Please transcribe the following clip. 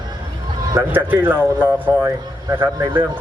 หลังจากที่เรารอคอยนะครับในเรื่อง